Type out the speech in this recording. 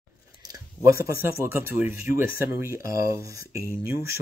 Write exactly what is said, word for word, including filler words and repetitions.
What's up, what's up? Welcome to a review, a summary of a new show.